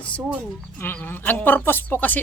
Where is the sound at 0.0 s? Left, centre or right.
Left.